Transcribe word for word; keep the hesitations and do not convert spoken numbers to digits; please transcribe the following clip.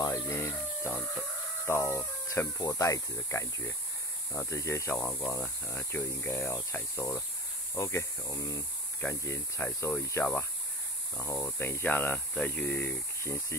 啊，已经长到撑破袋子的感觉，那这些小黄瓜呢，呃，就应该要采收了。OK，我们赶紧采收一下吧，然后等一下呢，再去行事。